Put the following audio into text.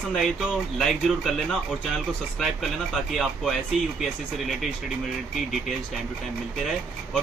पसंद आई तो लाइक जरूर कर लेना और चैनल को सब्सक्राइब कर लेना ताकि आपको ऐसी यूपीएससी से related study material की details time to time मिलते रहे। और।